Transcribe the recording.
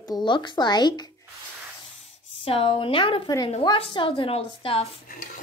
Looks like. So now to put in the wash cells and all the stuff.